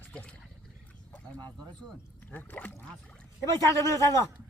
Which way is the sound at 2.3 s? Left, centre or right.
Left.